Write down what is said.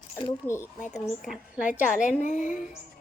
เอาลูกนี้ไว้ตรงนี้กัน เราเจาะเลยนะ